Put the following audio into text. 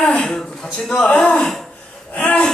다친다.